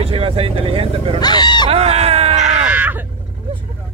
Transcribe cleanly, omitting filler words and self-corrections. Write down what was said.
Iba a ser inteligente, pero no. ¡Ah!